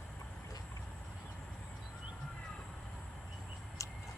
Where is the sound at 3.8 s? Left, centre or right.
Left.